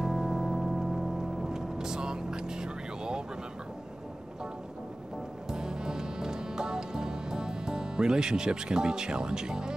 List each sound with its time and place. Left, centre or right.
0.0 s music: centre
5.5 s music: centre